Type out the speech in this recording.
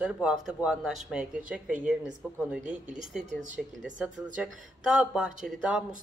Bu hafta bu anlaşmaya girecek ve yeriniz bu konuyla ilgili istediğiniz şekilde satılacak. Daha bahçeli, daha